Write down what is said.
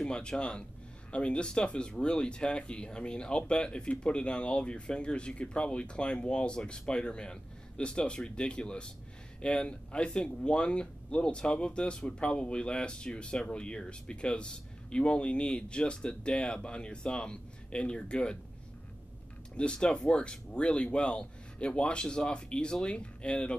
Much on. I mean, this stuff is really tacky. I mean, I'll bet if you put it on all of your fingers, you could probably climb walls like Spider-Man. This stuff's ridiculous. And I think one little tub of this would probably last you several years because you only need just a dab on your thumb and you're good. This stuff works really well. It washes off easily and it'll